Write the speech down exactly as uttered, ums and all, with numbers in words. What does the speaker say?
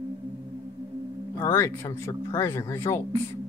Alright, some surprising results.